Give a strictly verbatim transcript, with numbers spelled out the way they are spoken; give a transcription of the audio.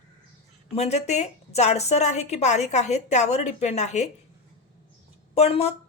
म्हणजे ते जाडसर आहे की बारीक आहे त्यावर डिपेंड आहे. पण मग.